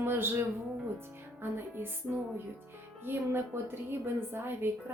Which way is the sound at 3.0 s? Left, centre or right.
Right.